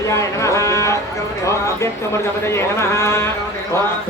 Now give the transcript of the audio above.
నమః. ఓం అవ్యక్తమృతపతయే నమః. ఓం.